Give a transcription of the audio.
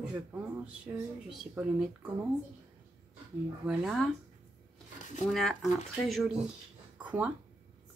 Je pense, je sais pas le mettre comment. Donc voilà. On a un très joli coin.